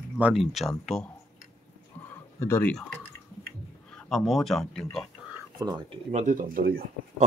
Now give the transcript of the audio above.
マリンちゃんと、誰や。あ、モアちゃん入ってんか。こんなん入って。今出たの誰や。あ、